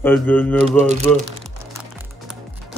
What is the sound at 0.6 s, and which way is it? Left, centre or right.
Speech, centre.